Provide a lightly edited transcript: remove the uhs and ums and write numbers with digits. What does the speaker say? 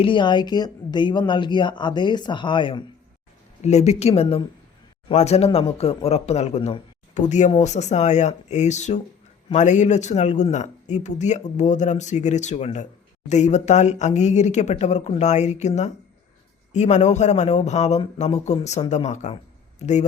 ഏലിയായ്ക്ക് ദൈവം നൽകിയ അതേ സഹായം ലഭിക്കുമെന്നും വചനം നമുക്ക് ഉറപ്പ് നൽകുന്നു. പുതിയ മോസസായ യേശു മലയിൽ വെച്ച് നൽകുന്ന ഈ പുതിയ ഉദ്ബോധനം സ്വീകരിച്ചുകൊണ്ട് ദൈവത്താൽ അംഗീകരിക്കപ്പെട്ടവർക്കുണ്ടായിരിക്കുന്ന ഈ മനോഹര മനോഭാവം നമുക്കും സ്വന്തമാക്കാം. ദൈവം.